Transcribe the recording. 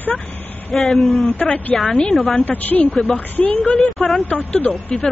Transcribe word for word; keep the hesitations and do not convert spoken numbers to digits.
Ehm, tre piani, novantacinque box singoli e quarantotto doppi per